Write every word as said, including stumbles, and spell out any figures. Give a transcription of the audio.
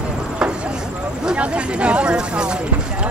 Now this is a border collie.